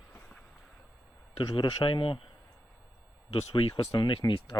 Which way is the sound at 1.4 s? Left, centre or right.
Left.